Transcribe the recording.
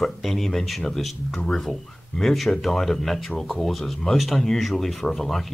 For any mention of this drivel. Mircea died of natural causes, most unusually for a Valachi.